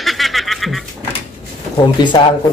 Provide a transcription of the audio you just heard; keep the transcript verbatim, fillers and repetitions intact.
Umpisahan ko.